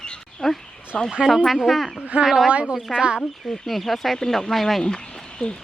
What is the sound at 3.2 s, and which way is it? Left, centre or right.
Speech, centre.